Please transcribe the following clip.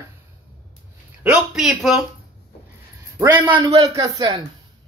Look, people. Raymond Wilkerson.